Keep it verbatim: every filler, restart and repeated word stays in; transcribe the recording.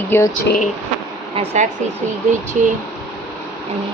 ગયો છે. આ સાક્ષી સૂઈ ગઈ છે અને.